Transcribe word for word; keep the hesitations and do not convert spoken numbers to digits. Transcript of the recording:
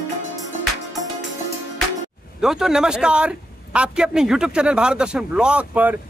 दोस्तों नमस्कार, आपके अपने YouTube channel Bharat Darshan blog पर।